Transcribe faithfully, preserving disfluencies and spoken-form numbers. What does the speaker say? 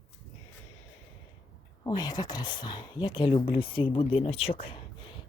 Ой, яка краса, як я люблю свій будиночок.